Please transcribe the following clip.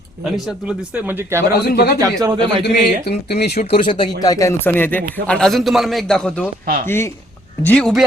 अनिशा, तुला दिसतंय म्हणजे कॅमेरा अजून बघा तुम्ही, अजून कॅप्चर होते माहिती नाहीये. तुम्ही शूट करू शकता की काय काय नुकसान आहे ते. आणि अजून तुम्हाला मी एक दाखवतो की जी उभी.